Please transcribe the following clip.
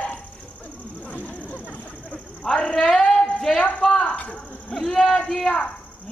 ಅರ್ರೇ ಜಯಪ್ಪ, ಇಲ್ಲೇ ಇದೀಯ.